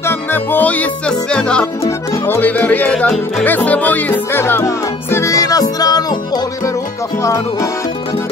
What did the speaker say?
Ne boji se sedam, Oliver jedan ne se boji sedam, svi na stranu, Oliver u kafanu.